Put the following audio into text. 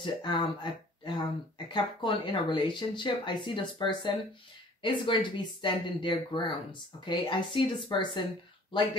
A Capricorn in a relationship, I see this person is going to be standing their grounds, okay? I see this person like.